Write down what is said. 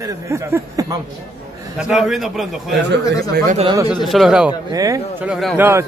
Vamos. La estamos viendo pronto, joder. Me dejaste hablando, yo los grabo. ¿Eh? Yo los grabo. No.